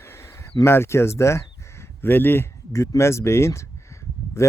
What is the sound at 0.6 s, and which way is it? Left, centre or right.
Speech, left.